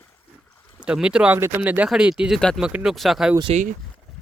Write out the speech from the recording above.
તો મિત્રો, આગળ તમને દેખાડીએ ત્રીજી ઘાતમાં કેટલુંક શાક આવ્યું છે.